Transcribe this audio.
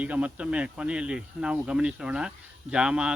ಈಗ ಮತ್ತೊಮ್ಮೆ ಕೊನೆಯಲ್ಲಿ ನಾವು ಗಮನಿಸೋಣ. ಜಾಮಾ.